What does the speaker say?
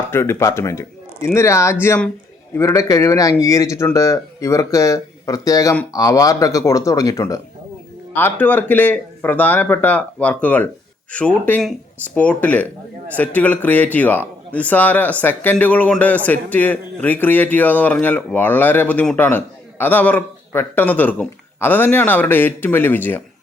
Art department. ഇന്ന് രാജ്യം ഇവരുടെ കഴിവിനെ അംഗീകരിച്ചിട്ടുണ്ട്. ഇവർക്ക് പ്രത്യേകം അവാർഡൊക്കെ കൊടുത്തു തുടങ്ങിയിട്ടുണ്ട്. ആർട്ട് വർക്കിലെ പ്രധാനപ്പെട്ട വർക്കുകൾ ഷൂട്ടിംഗ് സ്പോട്ടിൽ സെറ്റുകൾ ക്രിയേറ്റ് ചെയ്യുക. നിസ്സാര സെക്കൻഡുകൾ കൊണ്ട് സെറ്റ് റീക്രിയേറ്റ് ചെയ്യുക എന്ന് പറഞ്ഞാൽ വളരെ ബുദ്ധിമുട്ടാണ്. അതവർ പെട്ടെന്ന് തീർക്കും. അത് തന്നെയാണ് അവരുടെ ഏറ്റവും വലിയ വിജയം.